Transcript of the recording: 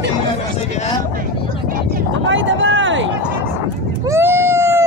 Давай, давай!